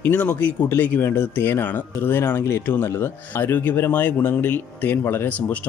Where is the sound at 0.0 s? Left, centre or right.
Left.